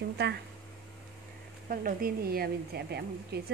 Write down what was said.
Chúng ta. Vâng, đầu tiên thì mình sẽ vẽ một chuỗi.